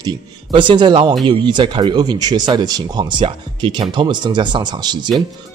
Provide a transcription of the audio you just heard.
定。而现在篮网也有意在 Kyrie Irving 缺赛的情况下，给 Cam Thomas 增加上场时间。